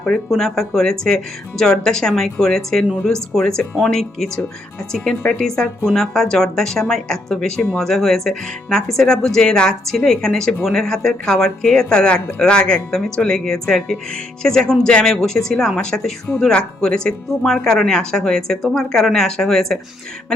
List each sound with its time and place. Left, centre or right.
0.3 s speech: centre